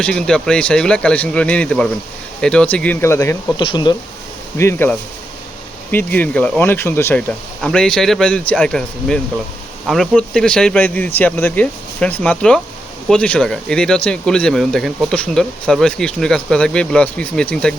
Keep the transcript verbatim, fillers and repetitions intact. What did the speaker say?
কিন্তু আপনারা এই শাড়িগুলো কালেকশনগুলো নিয়ে নিতে পারবেন। এটা হচ্ছে গ্রিন কালার, দেখেন কত সুন্দর গ্রিন কালার, পিট গ্রিন কালার, অনেক সুন্দর শাড়িটা। আমরা এই শাড়িটার প্রাইস দিচ্ছি, আরেকটা আছে মেরুন কালার। আমরা প্রত্যেকটা শাড়ির প্রাইস দিয়ে দিচ্ছি আপনাদেরকে ফ্রেন্ডস মাত্র পঁচিশশো টাকা। এটা এটা হচ্ছে কলেজে মেরুন, দেখেন কত সুন্দর, সার্ভাইস কি স্টোনের কাজ করা থাকবে, blouse piece matching থাকবে।